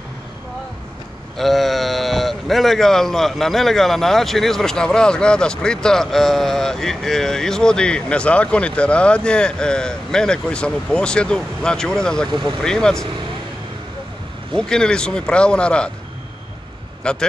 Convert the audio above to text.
Na nelegalan način izvršna vlast grada Splita izvodi nezakonite radnje, mene koji sam u posjedu, znači uredan zakupoprimac, ukinuli su mi pravo na rad. Na